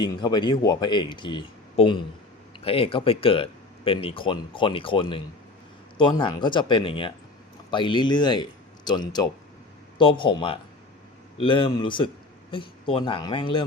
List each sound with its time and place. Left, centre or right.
0.0 s a man's voice: centre